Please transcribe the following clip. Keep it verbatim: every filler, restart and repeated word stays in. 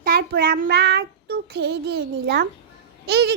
তারপর আমরা একটু খেয়ে দিয়ে নিলাম। এই।